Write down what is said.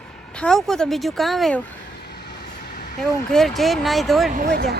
ઠાવકું તો બીજું કામ એવું. એવું ઘેર જઈને નાહી ધોઈને હુઈ જા.